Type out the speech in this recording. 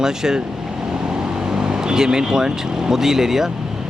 বাংলাদেশের যে main point Motijheel area.